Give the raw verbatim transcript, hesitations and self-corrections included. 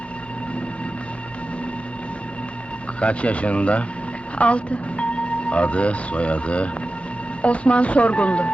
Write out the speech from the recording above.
Kaç yaşında? Altı. Adı, soyadı? Osman Sorgunlu.